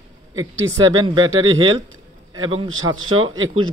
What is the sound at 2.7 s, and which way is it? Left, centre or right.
Speech, right.